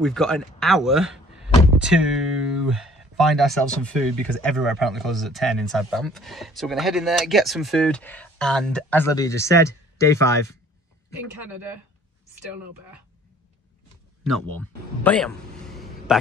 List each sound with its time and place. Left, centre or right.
0.0 s speech: centre
14.3 s speech: centre